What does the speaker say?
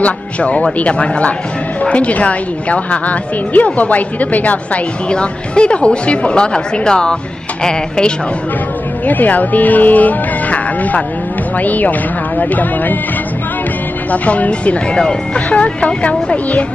甩咗嗰啲咁樣噶啦。跟住再研究下先，呢度個位置都比較細啲咯，呢啲都好舒服咯。頭先個facial，呢度有啲產品可以用下嗰啲咁樣，攞風扇嚟度，狗狗好得意啊！